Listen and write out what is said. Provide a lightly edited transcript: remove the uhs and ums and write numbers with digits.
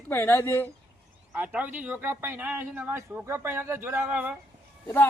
મહિના દે. આટલા સુધી છોકરા પૈણા છે ને, અમારા છોકરા પૈણા તો જોડાવા હવે. એટલે.